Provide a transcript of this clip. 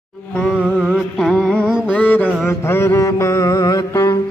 तू मेरा धर्मा तू।